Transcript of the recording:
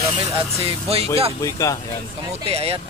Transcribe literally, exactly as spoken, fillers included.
Ramil at si Boyka. Boy, Boyka, yan. Kamuti, ayan.